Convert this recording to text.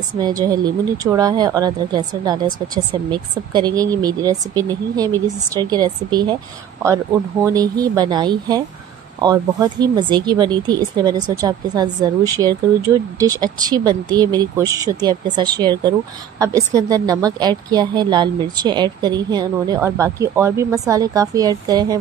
इसमें जो है नींबू निचोड़ा है और अदरक लहसुन डाला है, इसको अच्छे से मिक्सअप करेंगे। ये मेरी रेसिपी नहीं है, मेरी सिस्टर की रेसिपी है और उन्होंने ही बनाई है और बहुत ही मज़े की बनी थी, इसलिए मैंने सोचा आपके साथ ज़रूर शेयर करूँ। जो डिश अच्छी बनती है मेरी कोशिश होती है आपके साथ शेयर करूँ। अब इसके अंदर नमक ऐड किया है, लाल मिर्चें ऐड करी हैं उन्होंने और बाकी और भी मसाले काफ़ी ऐड करे हैं।